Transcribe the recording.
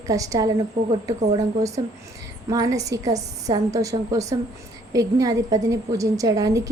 కష్టాలను పోగొట్టుకోవడం కోసం, మానసిక సంతోషం కోసం విఘ్నాధిపతిని పూజించడానికి.